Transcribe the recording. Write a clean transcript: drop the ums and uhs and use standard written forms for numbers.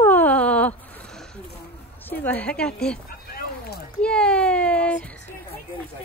She's like, I got this. Yay.